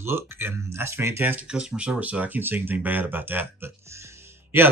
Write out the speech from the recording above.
Look, and that's fantastic customer service, so I can't say anything bad about that. But yeah,